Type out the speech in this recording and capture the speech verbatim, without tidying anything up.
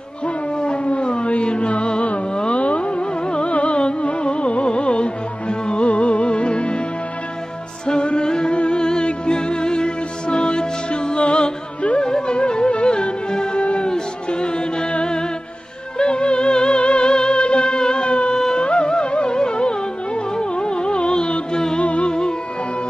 Hayran oldum. Sarı gül saçlarının üstüne nalan oldum.